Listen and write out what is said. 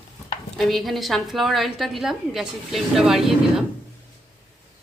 আমি এখানে সানফ্লাওয়ার অয়েলটা দিলাম, গ্যাসের ফ্লেমটা বাড়িয়ে দিলাম।